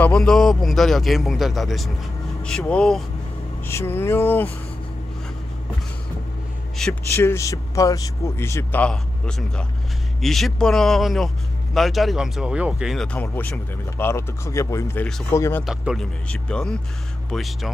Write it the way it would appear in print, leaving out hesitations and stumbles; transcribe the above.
4번도 봉다리와 개인 봉다리 다 됐습니다. 15, 16, 17, 18, 19, 20 다 그렇습니다. 20번은 요 날짜리 감석하고요. 개인 어탐으로 보시면 됩니다. 바로 또 크게 보입니다. 이렇게 고개만 딱 돌리면 20번 보이시죠?